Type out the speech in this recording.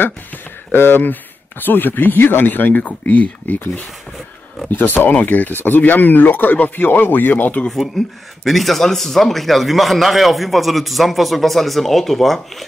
Achso, ich habe hier gar nicht reingeguckt. Ih, eklig. Nicht, dass da auch noch Geld ist. Also wir haben locker über 4 Euro hier im Auto gefunden. Wenn ich das alles zusammenrechne, also wir machen nachher auf jeden Fall so eine Zusammenfassung, was alles im Auto war.